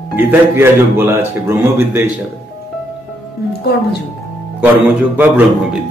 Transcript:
গীতায় ক্রিয়াযোগ বলা আছে ব্রহ্মবিদ্যা হিসাবে, কর্মযোগ, কর্মযোগ বা ব্রহ্মবিদ্যা।